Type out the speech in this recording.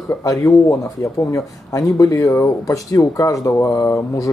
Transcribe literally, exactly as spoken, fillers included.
Орионов. Я помню, они были почти у каждого мужика.